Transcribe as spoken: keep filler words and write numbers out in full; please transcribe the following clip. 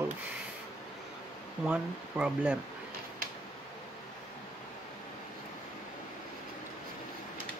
One problem.